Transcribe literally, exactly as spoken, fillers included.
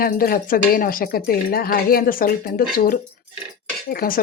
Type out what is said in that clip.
ಅಂದ್ರೆ ಹಚ್ಚೋದೇನು ಅವಶ್ಯಕತೆ ಇಲ್ಲ. ಹಾಗೆ ಅಂದ್ರೆ ಸ್ವಲ್ಪ ಅಂದ್ರೆ ಚೂರು, ಯಾಕಂದ್ರೆ.